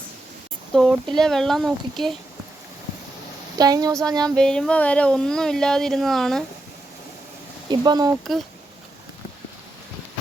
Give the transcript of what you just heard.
തോട്ടിലെ വെള്ളം നോക്കിക്കേ. കഴിഞ്ഞ ദിവസം ഞാൻ വരുമ്പോൾ വരെ ഒന്നുമില്ലാതിരുന്നതാണ്. ഇപ്പം നോക്ക്.